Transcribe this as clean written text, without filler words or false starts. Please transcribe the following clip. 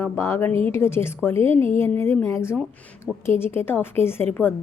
బాగా నీట్గా చేసుకోవాలి. నెయ్యి అనేది మ్యాక్సిమం 1 కేజీకి అయితే హాఫ్ కేజీ సరిపోద్ది.